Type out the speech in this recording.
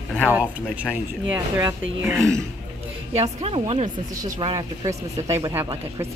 And how often they change it. Yeah, throughout the year. Yeah, I was kind of wondering, since it's just right after Christmas, if they would have like a Christmas.